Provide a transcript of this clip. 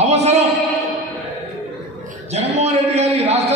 అవసరం. జగన్మోహన్ రెడ్డి గారి రాష్ట్ర.